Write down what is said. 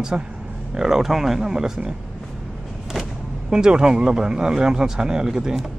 छ एउटा उठाउन होइन, मैले अस्ति नै कुन चाहिँ उठाउनु ल भएन, अलि राम्रोसँग छाने अलिकति।